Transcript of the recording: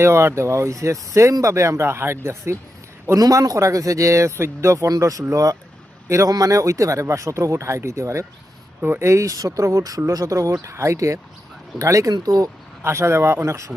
Flyover দেওয়া হয়েছে, সেমভাবে আমরা হাইট দেখছি। অনুমান করা গেছে যে 14, 15, 16 এরকম মানে হইতে পারে, বা 17 ফুট হাইট হইতে পারে। তো এই 17 ফুট, 16-17 ফুট হাইটে গাড়ি কিন্তু আসা যাওয়া অনেক সময়।